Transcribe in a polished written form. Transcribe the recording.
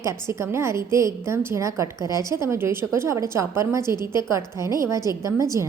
કેપ્સિકમને આ રીતે એકદમ ઝીણા કટ કર્યા છે. તમે જોઈ શકો છો, આપણે ચોપરમાં જે રીતે કટ થાય ને એવા જ એકદમ મેં ઝીણા.